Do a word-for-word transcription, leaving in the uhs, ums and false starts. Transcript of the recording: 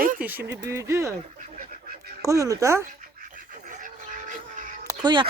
Şimdi büyüdü. Koy onu da. Koy ya.